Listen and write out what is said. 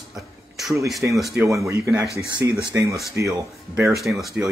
A truly stainless steel one where you can actually see the stainless steel, bare stainless steel.